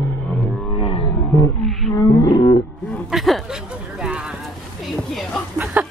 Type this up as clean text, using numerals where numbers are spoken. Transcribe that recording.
Bad. Thank you.